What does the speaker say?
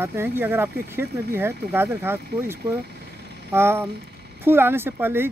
चाहते हैं कि अगर आपके खेत में भी है तो गाजर घास को इसको फूल आने से पहले ही।